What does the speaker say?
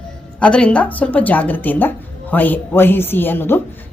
ಅದರಿಂದ ಸ್ವಲ್ಪ ಜಾಗೃತಿಯಿಂದ ವಹಿಸಿ ಅನ್ನೋದು.